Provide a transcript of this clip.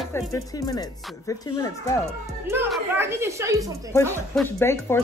I said 15 minutes. 15 minutes, go. No, but I need to show you something. Push bake for.